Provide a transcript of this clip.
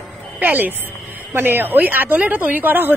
Palace, মানে ওই আদলে এটা তৈরি করা হচ্ছে।